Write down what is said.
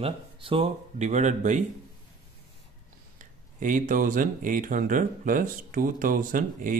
So divided by 8800 plus 2800.